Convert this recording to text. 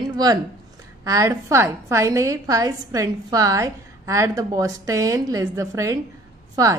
1. Add 5. 5 नाही, 5 friend 5. Add the boss 10, less the friend 5.